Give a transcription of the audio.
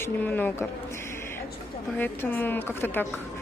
Много. Поэтому мы как-то так.